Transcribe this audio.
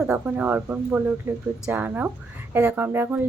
তখন অর্পণ বলে উঠলো একটু চা নাও। এ দেখো আমরা এখন।